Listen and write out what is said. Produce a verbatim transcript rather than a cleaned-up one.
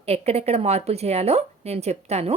ఎక్కడెక్కడ మార్పులు చేయాలో నేను చెప్తాను.